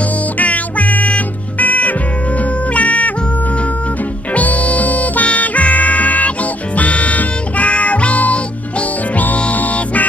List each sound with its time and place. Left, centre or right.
0.4 s music: left
4.3 s music: left